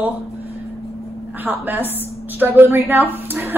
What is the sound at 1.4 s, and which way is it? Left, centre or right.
A woman's voice, right.